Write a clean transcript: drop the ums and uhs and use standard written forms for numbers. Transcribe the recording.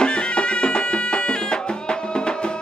(no speech)